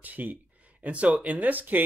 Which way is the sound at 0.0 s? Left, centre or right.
Right.